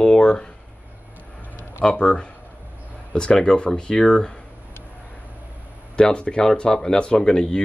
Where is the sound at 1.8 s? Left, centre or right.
Left.